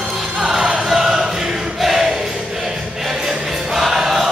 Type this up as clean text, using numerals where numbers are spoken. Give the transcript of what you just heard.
I love you, baby, and if it's quite